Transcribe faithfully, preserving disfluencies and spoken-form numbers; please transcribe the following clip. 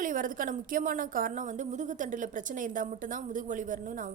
வலி வர்றதுக்கான முக்கியமான காரணம் வந்து முதுகுத்தண்டில் பிரச்சனை இருந்தால் மட்டும்தான் முதுகு வலி வரணும்னு.